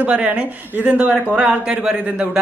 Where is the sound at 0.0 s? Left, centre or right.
Centre.